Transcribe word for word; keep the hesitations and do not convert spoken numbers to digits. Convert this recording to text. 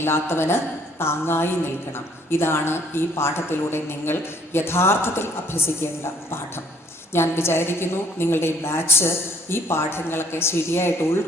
ഇല്ലാത്തവന് താങ്ങായി നിൽക്കണം. ഇതാണ് ഈ പാഠത്തിലൂടെ നിങ്ങൾ യഥാർത്ഥത്തിൽ അഭ്യസിക്കേണ്ട പാഠം. ഞാൻ വിചാരിക്കുന്നു, നിങ്ങളുടെ ബാച്ച് ഈ പാഠങ്ങളൊക്കെ ശരിയായിട്ട് ഉൾ.